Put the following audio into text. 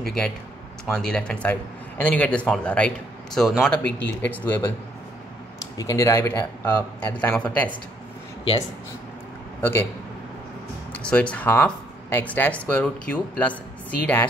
You get on the left hand side, and then you get this formula, right? So not a big deal, it's doable. You can derive it at the time of a test. Yes. Okay, so it's half x dash square root q plus c dash.